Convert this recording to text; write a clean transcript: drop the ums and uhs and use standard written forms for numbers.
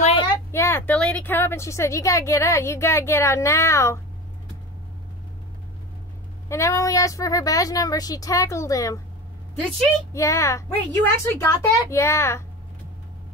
Yeah, the lady came up and she said, "You gotta get out. You gotta get out now." And then when we asked for her badge number, she tackled him. Did she? Yeah. Wait, you actually got that? Yeah.